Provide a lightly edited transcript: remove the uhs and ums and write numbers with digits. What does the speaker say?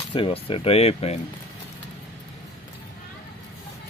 వస్తాయి, డ్రై అయిపోయింది.